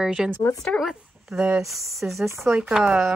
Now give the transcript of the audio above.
Versions. Let's start with this. Is this like a...